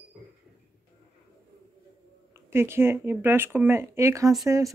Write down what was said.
देखिए ये ब्रश को मैं एक हाथ से।